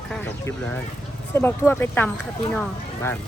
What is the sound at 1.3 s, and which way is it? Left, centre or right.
Speech, centre.